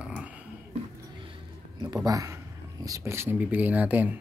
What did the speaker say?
Ano pa ba? Ang specs na ibibigay natin.